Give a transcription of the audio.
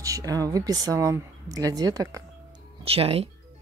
Выписала для деток чай.